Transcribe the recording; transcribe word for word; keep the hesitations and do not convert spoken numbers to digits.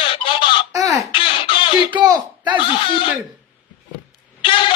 Come Eh, King Kong. King Kong, that's the full name. King.